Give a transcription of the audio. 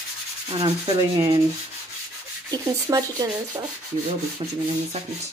And I'm filling in. You can smudge it in as well. You will be smudging it in a second.